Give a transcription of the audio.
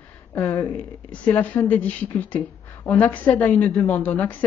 C'est la fin des difficultés. On accède à une demande, on accède.